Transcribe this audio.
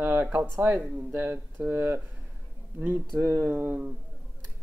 Calcite that need.